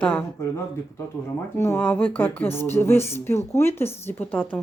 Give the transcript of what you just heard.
Я його передав депутату Граматіку. Ну, а ви як як і було ви зазначено. Спілкуєтесь з депутатом?